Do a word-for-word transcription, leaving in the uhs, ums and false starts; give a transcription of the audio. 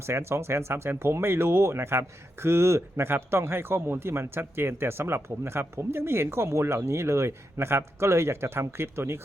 แสน สองแสน สามแสนผมไม่รู้นะครับคือนะครับต้องให้ข้อมูลที่มันชัดเจนแต่สำหรับผมนะครับผมยังไม่เห็นข้อมูลเหล่านี้เลยนะครับก็เลยอยากจะทำคลิปตัวนี้